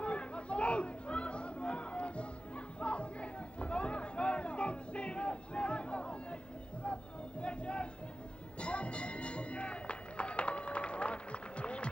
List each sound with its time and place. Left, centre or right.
0.0 s chatter: left
2.8 s a sound: left
6.8 s music: left